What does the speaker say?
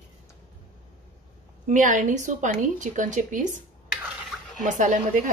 मी आळणी soup आणि चिकनचे piece मसाल्यामध्ये.